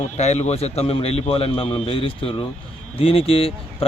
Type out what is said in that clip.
టైర్లు కోసేస్తాం, మేము వెళ్ళిపోవాలని మమ్మల్ని బెదిరిస్తుర్రు. దీనికి.